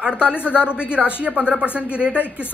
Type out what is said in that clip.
48,000 रुपए की राशि है, 15% की रेट है, 2100।